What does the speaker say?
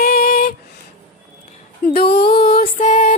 दूसरा।